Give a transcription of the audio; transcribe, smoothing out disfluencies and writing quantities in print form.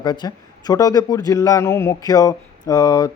સ્વાગત છે. છોટાઉદેપુર જિલ્લાનું મુખ્ય